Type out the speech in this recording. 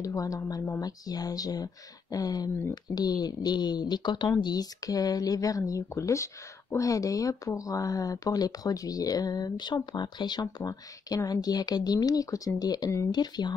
هو normalement maquillage، les cotons disques، les vernis وكلش. وهدايا pour les produits، shampoing، après-shampoing. كانوا عندي هكا des mini كنت ندير فيهم.